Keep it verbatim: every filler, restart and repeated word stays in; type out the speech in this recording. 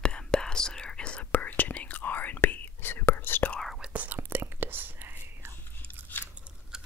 Ambassador is a burgeoning R and B superstar with something to say.